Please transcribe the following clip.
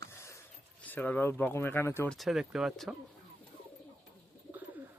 শেখরবাবু বকম এখানে চড়ছে, দেখতে পাচ্ছ।